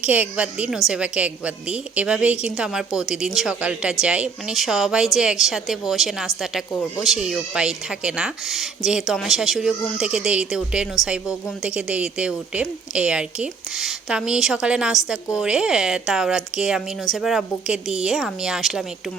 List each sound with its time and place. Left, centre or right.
0.0 s speech: centre